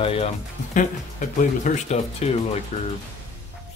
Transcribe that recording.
I played with her stuff too, like her.